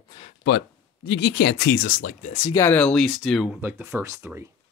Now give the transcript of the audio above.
But you can't tease us like this. You got to at least do like the first three.